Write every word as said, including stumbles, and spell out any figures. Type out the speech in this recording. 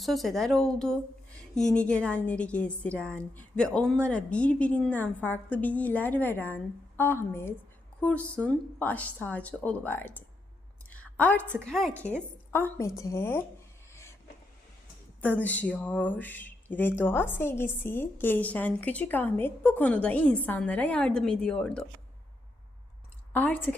Söz eder oldu. Yeni gelenleri gezdiren ve onlara birbirinden farklı bilgiler veren Ahmet kursun baş tacı oluverdi. Artık herkes Ahmet'e danışıyor ve doğa sevgisi gelişen küçük Ahmet bu konuda insanlara yardım ediyordu. Artık.